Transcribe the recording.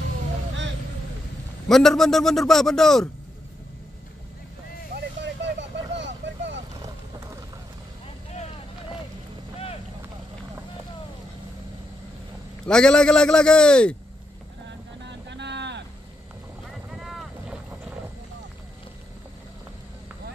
Mundur, mundur, mundur, Pak, mundur. Lagi, lagi, lagi, lagi. Kanan, kanan, kanan.